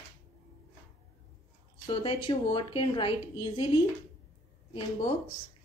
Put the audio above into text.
so that your word can write easily in books.